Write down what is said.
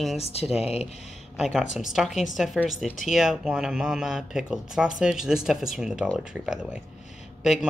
Today, I got some stocking stuffers, the Tijuana Mama pickled sausage. This stuff is from the Dollar Tree, by the way. Big